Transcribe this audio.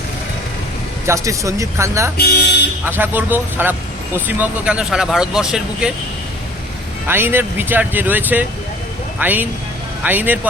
Justice Sanjeev Khanna, আশা করব সারা পশ্চিমবঙ্গ কেন, সারা ভারতবর্ষের বুকে আইনের বিচার যে রয়েছে, আইনের।